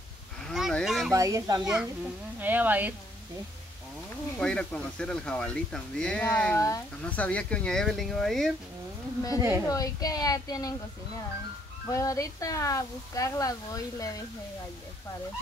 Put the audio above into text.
Ah, la Evelyn. Va a ir también, dice. Ella va a ir. Sí. Oh, va a ir a conocer al jabalí también. No sabía que doña Evelyn iba a ir. Me dijo, ¿y qué ya tienen cocinera? Pues ahorita a buscarla voy, le dije ayer, parece.